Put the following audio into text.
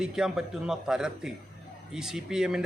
പറ്റുന്ന തരത്തിൽ ഈ CPM-ന്റെ.